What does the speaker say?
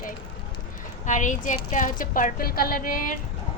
আর এই যে একটা হচ্ছে পার্পল কালারের।